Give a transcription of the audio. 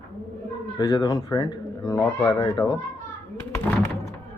এই যে দেখুন ফ্রেন্ড, নর পায়রা এটাও।